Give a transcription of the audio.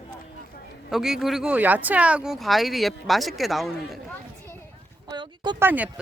여기 그리고 야채하고 과일이 맛있게 나오는 데네. 여기 꽃밭 예쁘다.